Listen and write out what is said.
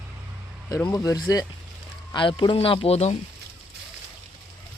ரொம்ப பெருசு. அதை பிடுங்கினா போதும்.